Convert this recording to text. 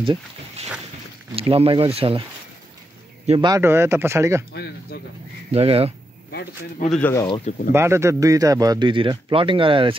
हजुर, लम्बाइ कति छ होला? यो बाटो हो यता पछाडिको जग्गा हो। उता जग्गा हो त्यो कुना। बाटो त दुईटा भयो, दुईतिर प्लटिङ गराएर।